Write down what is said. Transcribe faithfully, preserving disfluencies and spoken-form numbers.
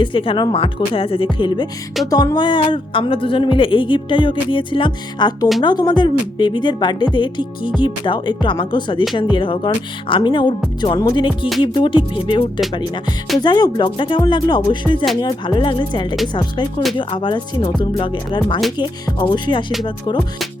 এখানে ওর মাঠ কোথায় আছে যে খেলবে। তো তন্ময় আর আমরা দুজন মিলে এই গিফটটাই ওকে দিয়েছিলাম। আর তোমরাও তোমাদের বেবিদের বার্থডেতে ঠিক কী গিফট দাও একটু আমাকেও সাজেশন দিয়ে রাখো, কারণ আমি না ওর জন্মদিনে কী গিফট দেবো ঠিক ভেবে উঠতে পারি না। তো যাই হোক, ব্লগটা কেমন লাগলো অবশ্যই জানিও, আর ভালো লাগলে চ্যানেলটাকে সাবস্ক্রাইব করে দিও। আবার আসছি নতুন ব্লগে। আর মাহিকে অবশ্যই আশীর্বাদ করো।